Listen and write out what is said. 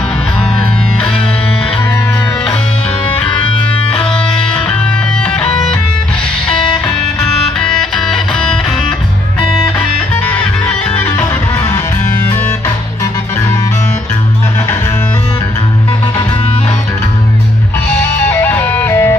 (no speech)